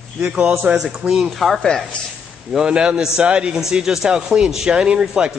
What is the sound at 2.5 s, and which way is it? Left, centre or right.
A man's voice, centre.